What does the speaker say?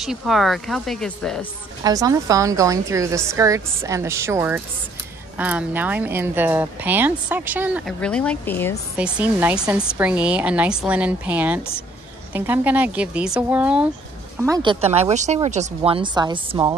Park, how big is this? I was on the phone going through the skirts and the shorts. Now I'm in the pants section. I really like these. They seem nice and springy, a nice linen pant. I think I'm gonna give these a whirl. I might get them. I wish they were just one size smaller.